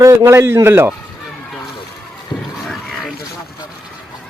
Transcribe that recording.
നിങ്ങളുണ്ടല്ലോ.